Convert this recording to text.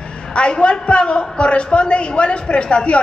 A igual pago corresponden iguales prestaciones.